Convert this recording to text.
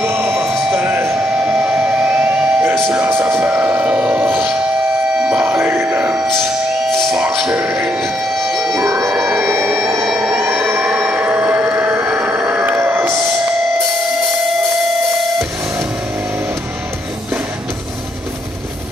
Et cela s'appelle Malignant Fucking.